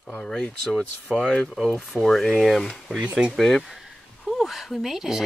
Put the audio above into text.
All right, so it's 5:04 a.m. What do you think, babe? Whew, we made it.